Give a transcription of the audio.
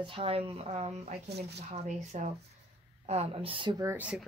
The time I came into the hobby, so I'm super, super